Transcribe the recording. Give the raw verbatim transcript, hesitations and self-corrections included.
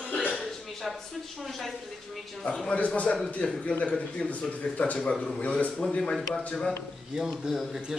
treisprezece mii șapte sute și unul șaisprezece mii cinci sute. Acum, responsabil tehnic, el dacă de pildă s-a defectat ceva drumul, el răspunde mai departe ceva? El gătește.